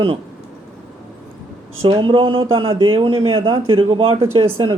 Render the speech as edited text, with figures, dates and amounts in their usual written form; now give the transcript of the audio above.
షోమ్రోను తన దేవుని మీద తిరుగుబాటు చేసెను.